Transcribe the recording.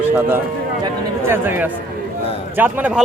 সাদা। চারটা নিপল চার জায়গায় আছে। হ্যাঁ। জাত মানে ভালো।